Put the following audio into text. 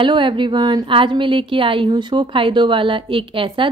hello everyone, आज मैं लेके आई हूँ 100 फायदों वाला एक ऐसा